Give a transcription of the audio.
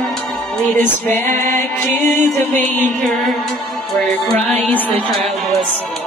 Lead us back to the manger where Christ the child was born.